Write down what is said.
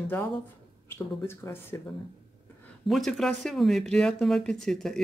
Миндалов, чтобы быть красивыми. Будьте красивыми и приятного аппетита.